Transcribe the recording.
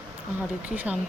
আরে কি শান্তি।